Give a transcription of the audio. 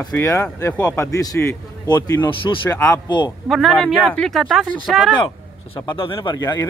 Έχω απαντήσει ότι νοσούσε από. Μπορεί να είναι μια απλή κατάθλιψη. Σας απαντάω, δεν είναι βαριά.